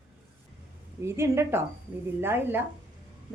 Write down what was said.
വീതി ഉണ്ട് കേട്ടോ, വീതി ഇല്ല.